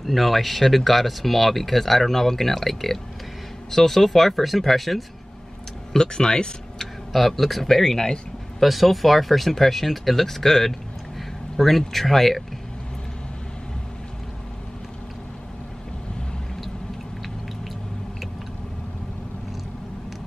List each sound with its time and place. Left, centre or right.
0.0 s speech: centre
5.9 s speech: left
7.1 s speech: centre
8.5 s speech: centre